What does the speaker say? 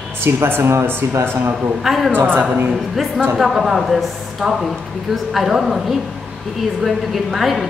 शिल्पासँगको चर्चा पनि। Let's not talk about this topic because I don't know him. He is going to get married with.